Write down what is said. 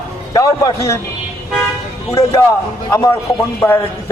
যাও পাখি উড়ে যা আমার খোকন ভাইয়ের।